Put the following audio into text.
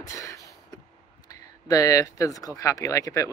The physical copy. Like if it